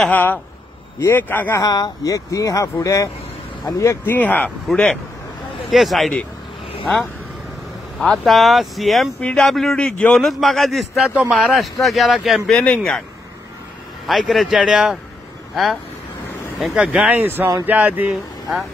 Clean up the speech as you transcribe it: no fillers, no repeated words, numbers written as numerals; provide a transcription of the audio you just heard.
आहा, एक हांगा आहा, एक थंय आहा फुडें आनी एक थंय आहा फुडें ते सायडीक. हा, आतां CM PWD घेवनूच म्हाका दिसता तो महाराष्ट्र गेला कॅम्पेनिंगाक. आयक रे चेड्या, हा, हेंका गाय सोंवच्या आदी. हा.